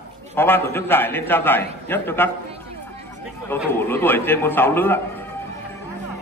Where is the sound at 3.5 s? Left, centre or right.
Centre.